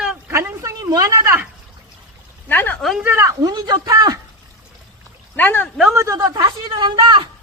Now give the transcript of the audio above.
가능성이 무한하다. 나는 언제나 운이 좋다. 나는 넘어져도 다시 일어난다.